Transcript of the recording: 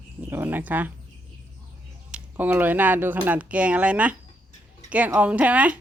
ดูนะคะ คงอร่อยน่าดูขนาดแกงอะไรนะ แกงอ่อมใช่ไหม